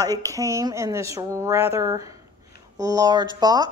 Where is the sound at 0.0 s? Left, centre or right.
Centre.